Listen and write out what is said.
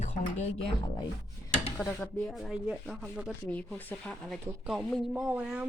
ของเยอะแยะอะไร กระดกกระเดียอะไรเยอะนะครับแล้วก็จะมีพวกเสื้อผ้าอะไรเก่าๆมีหม้อนะ